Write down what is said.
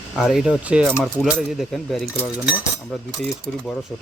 আর এটা হচ্ছে আমার পুলার, এই যে দেখেন ব্যারিং খোলার জন্য আমরা দুইটা ইউজ করি, বড় ছোট।